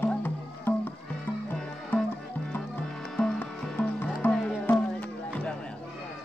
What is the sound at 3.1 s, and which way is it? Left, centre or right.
Music, centre.